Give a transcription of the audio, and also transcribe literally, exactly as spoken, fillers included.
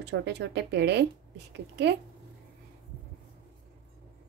छोटे छोटे पेड़े बिस्किट के।